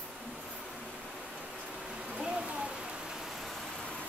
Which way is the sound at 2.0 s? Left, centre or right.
Centre.